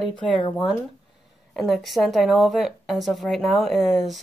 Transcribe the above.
Ready Player One, and the extent I know of it as of right now is